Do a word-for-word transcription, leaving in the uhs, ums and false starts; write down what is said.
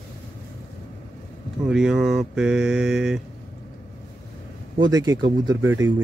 और यहाँ पे वो देखें कबूतर बैठे हुए।